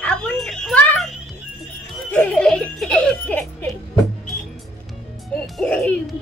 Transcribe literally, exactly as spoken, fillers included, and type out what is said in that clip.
I wonder what?